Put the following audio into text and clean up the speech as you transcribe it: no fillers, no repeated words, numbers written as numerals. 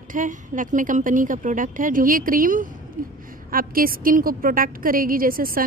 है, लैक्मे कंपनी का प्रोडक्ट है। ये क्रीम आपके स्किन को प्रोटेक्ट करेगी, जैसे सन।